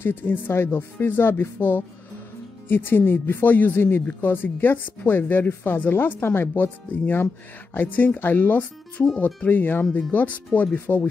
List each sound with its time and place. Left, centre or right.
0.0 s speech: left